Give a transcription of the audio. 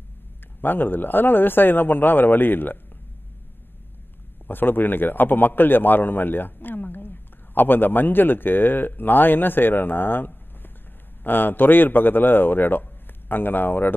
வாங்குறது இல்லை. அதனால் விவசாயி என்ன பண்ணுறான், வேறு வழி இல்லை. நான் சொல்ல புரிய நினைக்கிறேன். அப்போ மக்கள் மாறணுமா இல்லையா? ஆமாங்க ஐயா. அப்போ இந்த மஞ்சளுக்கு நான் என்ன செய்கிறேன்னா, துறையூர் பக்கத்தில் ஒரு இடம், அங்கே நான் ஒரு இடத்துல.